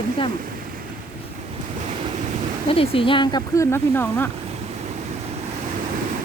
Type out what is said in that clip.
นซ้ำ แล้วเดี๋ยวสิย่างกลับคืนเนาะพี่น้องเนาะ